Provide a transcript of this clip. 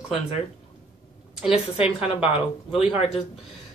Cleanser. And it's the same kind of bottle. Really hard to